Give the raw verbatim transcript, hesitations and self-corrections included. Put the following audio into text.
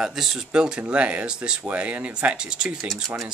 Uh, this was built in layers this way, and in fact it's two things, one in